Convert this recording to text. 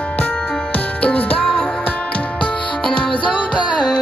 It was dark and I was over.